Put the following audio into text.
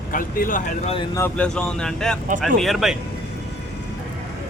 కల్తీలో హైదరాబాద్ ఎన్నో ప్లేస్లో ఉంది అంటే అది నియర్ బై.